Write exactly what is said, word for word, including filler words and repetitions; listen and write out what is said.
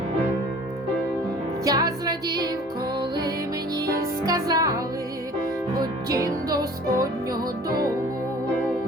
Я зрадів, коли мені сказали: ходім до Господнього дому.